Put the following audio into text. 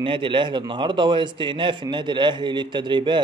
النادي الأهلي النهارده واستئناف النادي الأهلي للتدريبات.